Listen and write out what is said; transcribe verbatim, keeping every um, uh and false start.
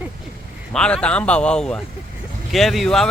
મારે તો આંબા વાવવા, કેરી આવે.